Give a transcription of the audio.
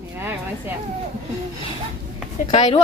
นี่นะกำลังแซ่บ ไข่ลวก